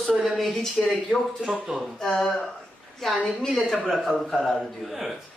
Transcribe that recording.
Söylemeye hiç gerek yoktur. Çok doğru. Yani millete bırakalım kararı diyorum. Evet.